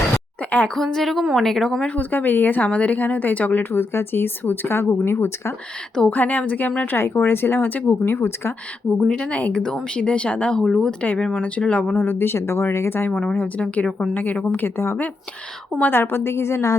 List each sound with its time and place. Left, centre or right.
0.7 s a woman's voice: centre
1.9 s speech: left
9.0 s speech: centre; by 13.1 s left
13.3 s speech: left